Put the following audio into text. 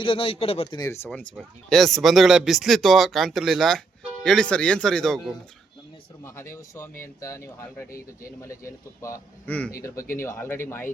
ಇದನ್ನ ಈ ಕಡೆ ಬರ್ತೀನಿ ಇರಿ ಸರ್, ಒಂದ್ಸ್ ಬನ್ನಿ. ಎಸ್ ಬಂಧುಗಳೇ, ಬಿಸಿಲಿತ್ತು, ಕಾಣ್ತಿರ್ಲಿಲ್ಲ. ಹೇಳಿ ಸರ್, ಏನ್ ಸರ್ ಇದು ಗೋಮೂತ್ರ? ನಮ್ಮ ಹೆಸರು ಮಹಾದೇವ ಸ್ವಾಮಿ ಅಂತ. ನೀವು ಆಲ್ರೆಡಿ ಇದು ಜೇನುಮಲೆ ಜೇನುತುಪ್ಪ, ಇದ್ರ ಬಗ್ಗೆ ನೀವು ಆಲ್ರೆಡಿ ಮಾಹಿತಿ.